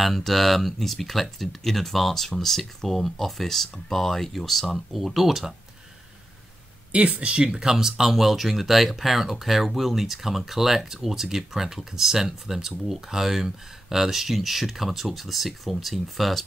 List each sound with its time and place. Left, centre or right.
0.0 s speech: centre
6.9 s speech: right
7.7 s speech: centre